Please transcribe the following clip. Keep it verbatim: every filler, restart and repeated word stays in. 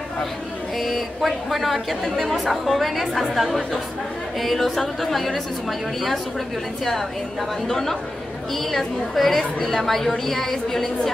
Eh, bueno, aquí atendemos a jóvenes hasta adultos. Eh, los adultos mayores en su mayoría sufren violencia en abandono y las mujeres, la mayoría es violencia.